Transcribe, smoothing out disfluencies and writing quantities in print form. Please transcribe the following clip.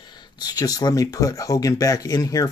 So just let me put Hogan back in here.